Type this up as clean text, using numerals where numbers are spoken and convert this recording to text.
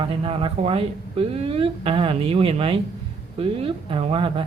าดให้น่ารักเข้าไว้ปึ๊บนิ้วเห็นไหมปึ๊บวาดไป